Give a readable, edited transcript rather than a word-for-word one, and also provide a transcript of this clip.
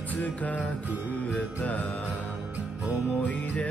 つかくれた思い出。